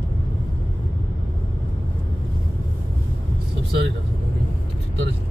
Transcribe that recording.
쌉쌀이라서 너무 뚝뚝 떨어진다.